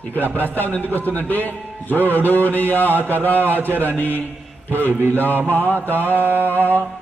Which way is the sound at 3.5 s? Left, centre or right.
Right.